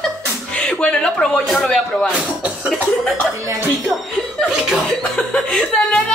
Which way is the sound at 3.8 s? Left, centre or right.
Centre.